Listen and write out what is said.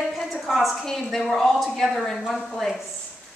Pentecost came, they were all together in one place.